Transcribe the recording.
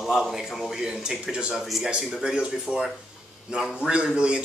A lot when I come over here and take pictures of it. You guys seen the videos before? No, I'm really, really into